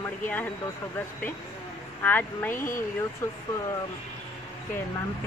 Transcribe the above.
मर गया है 200 गज पे। आज मैं ही यूसुफ के नाम पे।